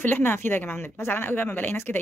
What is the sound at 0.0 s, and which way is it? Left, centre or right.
A woman's voice, left.